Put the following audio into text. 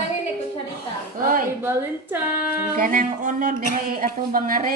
Oy, Happy Valentine. Kanang unod di ato bangare.